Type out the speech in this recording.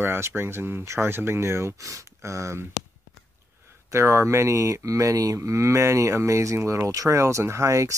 Springs and trying something new. There are many, many, many amazing little trails and hikes.